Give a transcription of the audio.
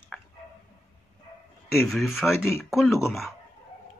Every Friday، كل جمعة.